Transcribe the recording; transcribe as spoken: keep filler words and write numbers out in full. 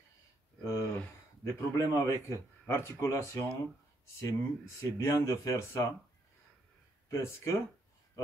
Euh, des problèmes avec articulation, c'est bien de faire ça parce que.